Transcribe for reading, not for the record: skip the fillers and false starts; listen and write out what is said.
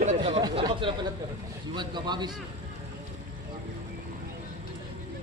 Apa sudah penat? Jiwa kau habis.